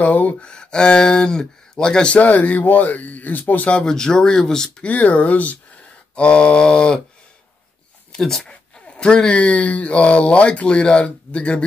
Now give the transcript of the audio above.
And like I said, he's supposed to have a jury of his peers. It's pretty likely that they're going to be